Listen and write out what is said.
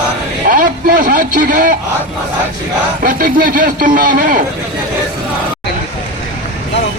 ఆత్మసాక్షిగా ప్రతిజ్ఞ చేస్తున్నాను.